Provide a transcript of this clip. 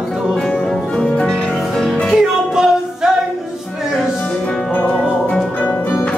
Que eu passei desfez em pó.